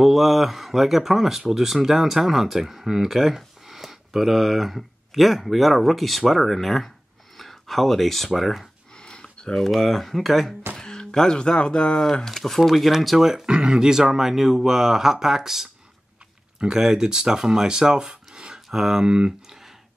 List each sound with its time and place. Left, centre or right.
0.0 s speech: centre
8.9 s a sound: left
9.7 s speech: centre
10.8 s speech: centre
12.0 s speech: centre
13.3 s speech: centre